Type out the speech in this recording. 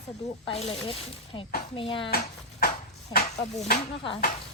สดุไปเลยเอ็ดให้แม่ยา ให้ป้าบุ๋มนะคะ